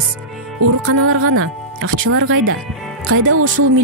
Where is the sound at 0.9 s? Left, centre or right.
Right.